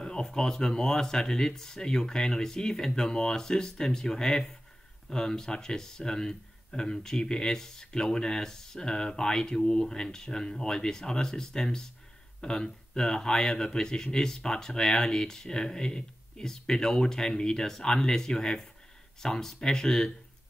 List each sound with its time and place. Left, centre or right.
0.0 s speech: centre